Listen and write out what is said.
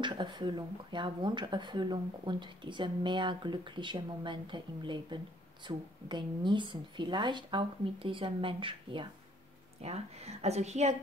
Wunscherfüllung, ja, Wunscherfüllung und diese mehr glückliche Momente im Leben zu genießen. Vielleicht auch mit diesem Mensch hier. Ja, also hier